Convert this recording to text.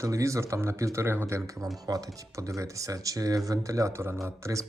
Телевізор там на 1,5 годинки вам хватить подивитися, чи вентилятора на 3.